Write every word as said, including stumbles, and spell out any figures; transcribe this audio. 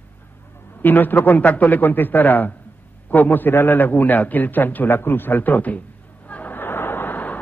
Y nuestro contacto le contestará, ¿cómo será la laguna que el chancho la cruza al trote?